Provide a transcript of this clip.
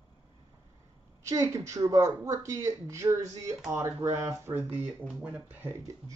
Jacob Trouba, rookie jersey autograph for the Winnipeg